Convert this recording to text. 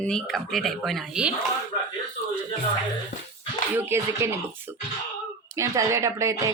అన్నీ కంప్లీట్ అయిపోయినాయి. యూకేజీకి ఎన్ని బుక్స్. మేము చదివేటప్పుడు అయితే.